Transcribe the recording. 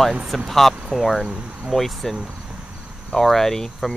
And some popcorn moistened already from